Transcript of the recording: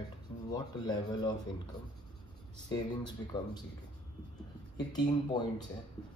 What level of income savings become zero? ये तीन points हैं।